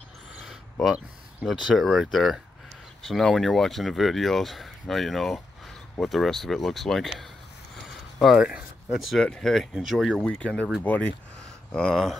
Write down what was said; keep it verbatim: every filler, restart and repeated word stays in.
But that's it right there. So now when you're watching the videos, now you know what the rest of it looks like. All right, that's it. Hey, enjoy your weekend, everybody. Uh,